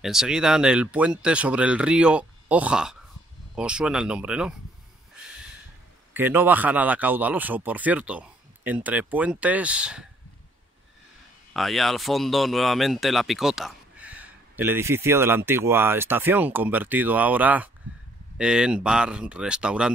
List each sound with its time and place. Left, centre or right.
0.0 s speech: centre
6.1 s speech: centre
11.5 s speech: centre